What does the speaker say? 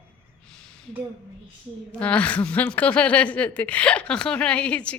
હા, મને ખબર જ હતી, હમણાં એ જ.